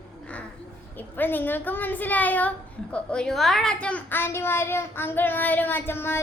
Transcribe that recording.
ഇപ്പോൾ നിങ്ങൾക്ക് മനസ്സിലായോ? ഒരുപാട് അച്ഛൻ ആന്റിമാരും അങ്കിൾമാരും അച്ഛന്മാരും.